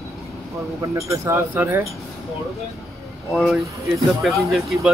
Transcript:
और वो कंडक्टर साहब सर है और ये सब पैसेंजर की बस।